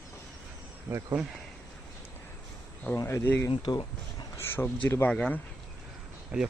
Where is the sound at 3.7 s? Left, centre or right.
Left.